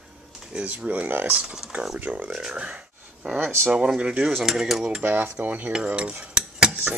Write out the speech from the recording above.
is really nice. Put the garbage over there. Alright, so what I'm going to do is I'm going to get a little bath going here of